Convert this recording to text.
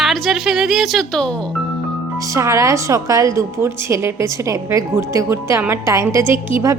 Charger ফেলে দিয়েছো তো। সারা সকাল দুপুর ছেলের পেছনে এভাবে ঘুরতে ঘুরতে আমার টাইমটা যে কিভাবে।